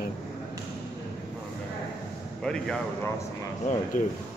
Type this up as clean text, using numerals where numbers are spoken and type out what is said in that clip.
Oh, man. Buddy Guy was awesome last night. Oh, dude.